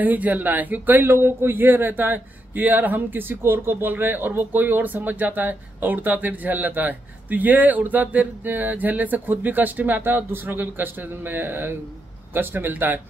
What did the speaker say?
नहीं झेलना है, क्योंकि कई लोगों को ये रहता है कि यार हम किसी को और को बोल रहे हैं और वो कोई और समझ जाता है और उड़ता तीर झेल लेता है। तो ये उड़ता तीर झेलने से खुद भी कष्ट में आता है और दूसरों को भी कष्ट मिलता है।